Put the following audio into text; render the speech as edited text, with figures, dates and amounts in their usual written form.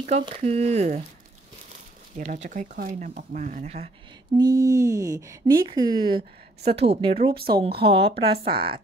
ก็คือ เดี๋ยวเราจะค่อยๆนำออกมานะคะ นี่คือสถูปในรูปทรงหอปราสาท